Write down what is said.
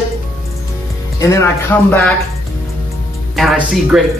And then I come back and I see greatness.